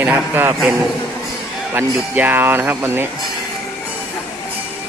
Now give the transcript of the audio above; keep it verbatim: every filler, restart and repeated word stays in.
นะครับก็เป็น วันหยุดยาวนะครับ วันนี้